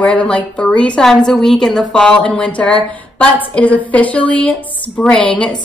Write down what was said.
Wear them like 3 times a week in the fall and winter, but it is officially spring.